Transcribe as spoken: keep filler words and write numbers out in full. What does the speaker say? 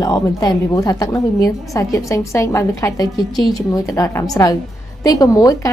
ល្អមែនតើ ពីព្រោះថាទឹកហ្នឹងវាមានសារជាតិផ្សេងផ្សេង បានវាក្លាយទៅជាជីជំនួយទៅដល់ដើមស្រូវ។ ទីប្រាំមួយ។